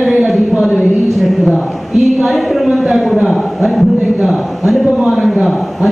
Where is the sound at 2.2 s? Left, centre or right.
Centre.